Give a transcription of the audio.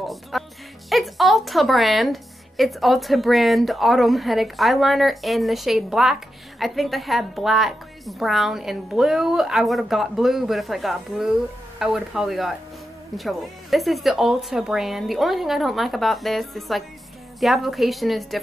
It's Ulta brand. It's Ulta brand automatic eyeliner in the shade black. I think they had black, brown, and blue. I would have got blue, but if I got blue, I would have probably got in trouble. This is the Ulta brand. The only thing I don't like about this is like the application is different.